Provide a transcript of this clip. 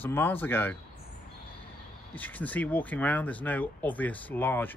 Miles ago. As you can see walking around, there's no obvious large